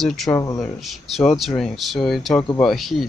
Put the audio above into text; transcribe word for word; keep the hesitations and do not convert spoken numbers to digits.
Travelers, sweltering. So you talk about heat.